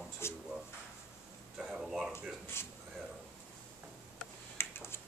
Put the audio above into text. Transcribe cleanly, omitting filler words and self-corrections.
To have a lot of business ahead of them.